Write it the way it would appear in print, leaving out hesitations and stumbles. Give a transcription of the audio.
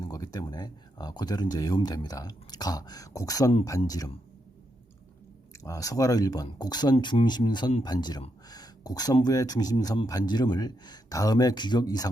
거기 때문에 그대로 이제 외우면 됩니다. 가, 곡선 반지름. 소괄호 1번 곡선 중심선 반지름. 곡선부의 중심선 반지름을 다음의 규격 이상.